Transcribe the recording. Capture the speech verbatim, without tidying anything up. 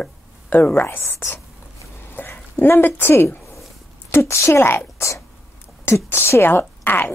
A rest. Number two, to chill out. To chill out.